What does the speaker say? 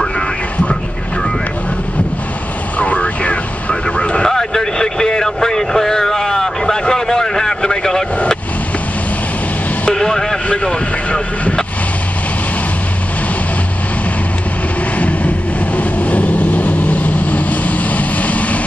9 Crestview Drive. Odor of gas inside the residence. All right, 3068, I'm free and clear. Back a little more than half to make a hook. A little more than half to make a hook.